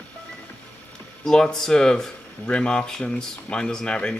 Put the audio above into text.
Lots of rim options. Mine doesn't have any